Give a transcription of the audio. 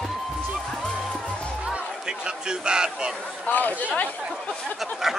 You picked up two bad ones. Oh, did I?